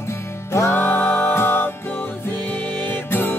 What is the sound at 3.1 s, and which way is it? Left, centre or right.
Music, left.